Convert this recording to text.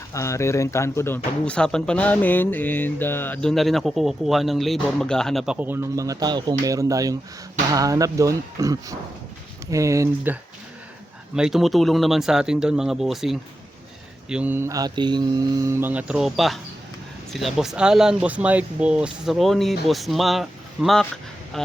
Rerentahan ko doon. Pag-uusapan pa namin and doon na rin ako kukuha ng labor. Maghahanap ako ng mga tao kung meron tayong mahahanap doon. And may tumutulong naman sa atin doon, mga bossing. Yung ating mga tropa. Sila Boss Alan, Boss Mike, Boss Ronnie, Boss Mac,